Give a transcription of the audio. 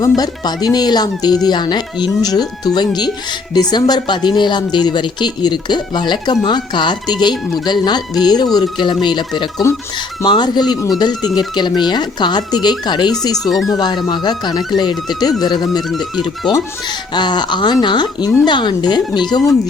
November 17ஆம் தேதியான இன்று துவங்கி December 17ஆம் தேதி வரைக்கும் இருக்குது. வழக்கமாக கார்த்திகை முதல் நாள் வேறு ஒரு கிழமையில பிறக்கும். மார்கழி முதல் திங்கட்கிழமையை கார்த்திகை கடைசி சோமவாரமாக கணக்கில் எடுத்துட்டு விரதம் இருந்து இருப்போம். ஆனால் இந்த ஆண்டு மிகவும்